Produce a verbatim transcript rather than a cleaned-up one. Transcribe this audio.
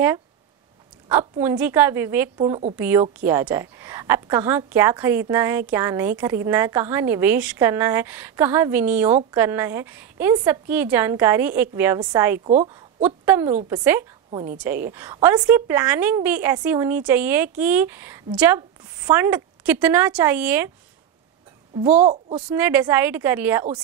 है। अब पूंजी का विवेकपूर्ण उपयोग किया जाए। अब कहाँ क्या खरीदना है, क्या नहीं खरीदना है, कहाँ निवेश करना है, कहाँ विनियोग करना है, इन सब की जानकारी एक व्यवसायी को उत्तम रूप से होनी चाहिए। और इसकी प्लानिंग भी ऐसी होनी चाहिए कि जब फंड कितना चाहिए वो उसने डिसाइड कर लिया, उसी।